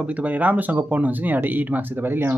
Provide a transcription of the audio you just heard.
Topic तपाईँले राम्रोसँग पढ्नुहुन्छ नि, यहाँबाट 8 मार्क्स चाहिँ तपाईँले ल्याउन।